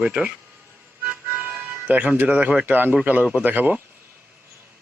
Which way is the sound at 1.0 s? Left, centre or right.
Right.